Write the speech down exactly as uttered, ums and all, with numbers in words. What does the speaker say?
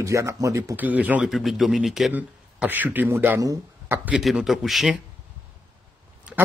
Jodi a n ap mande pou ki rezon Repiblik Dominikèn ap choute mouda nou, ap trete nou tankou chyen.